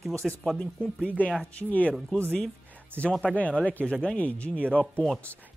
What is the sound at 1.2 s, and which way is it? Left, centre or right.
Speech, left.